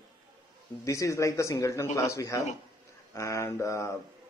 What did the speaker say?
This is like the singleton class we have, and